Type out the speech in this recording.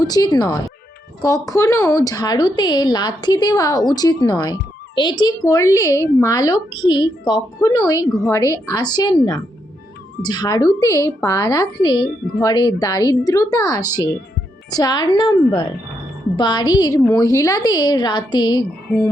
উচিত নয়। কখনো ঝাড়ুতে লাথি দেওয়া উচিত নয়। এটি করলে মা লক্ষ্মী কখনোই ঘরে আসেন না। ঝাড়ুতে পা রাখলে ঘরে দারিদ্রতা আসে। 4 নম্বর, বাড়ির মহিলাদের রাতে ঘুম।